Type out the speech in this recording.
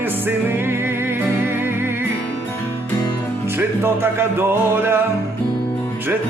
Сини. Чи то така доля, чи